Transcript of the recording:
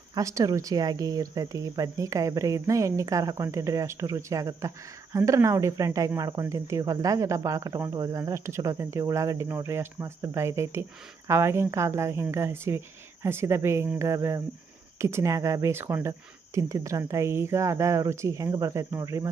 ಅಷ್ಟು ರುಚಿಯಾಗಿ ಇರ್ತೈತಿ ಬದ್ನಿಕಾಯಿ. ಬರೀ ಇದನ್ನ ಎಣ್ಣೆ ಖಾರ ಹಾಕೊಂಡು ತಿನ್ನಿರಿ, ಅಷ್ಟು ರುಚಿ ಆಗುತ್ತೆ. ಅಂದ್ರೆ ನಾವು ಡಿಫ್ರೆಂಟಾಗಿ ಮಾಡ್ಕೊಂಡು ತಿಂತೀವಿ. ಹೊಲದಾಗೆಲ್ಲ ಭಾಳ ಕಟ್ಕೊಂಡು ಹೋದ್ವಿ ಅಂದ್ರೆ ಅಷ್ಟು ಚಲೋ ತಿಂತೀವಿ. ಉಳ್ಳಾಗಡ್ಡಿ ನೋಡಿರಿ, ಅಷ್ಟು ಮಸ್ತ್ ಬೈದೈತಿ. ಆವಾಗಿನ ಕಾಲ್ದಾಗ ಹಿಂಗೆ ಹಸಿದ ಹಿಂಗೆ ಕಿಚನ್ಯಾಗ ಬೇಯಿಸ್ಕೊಂಡು ತಿಂತಿದ್ರಂತ. ಈಗ ಅದ ರುಚಿ ಹೆಂಗೆ ಬರ್ತೈತೆ ನೋಡಿರಿ.